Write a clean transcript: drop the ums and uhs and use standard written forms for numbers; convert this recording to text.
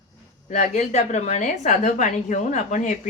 लागेल त्याप्रमाणे साधं पाणी घेऊन आपण हे पीठ.